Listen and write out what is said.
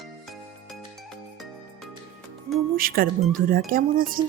নমস্কার বন্ধুরা, কেমন আছেন?